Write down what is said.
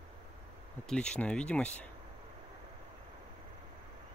Отличная видимость.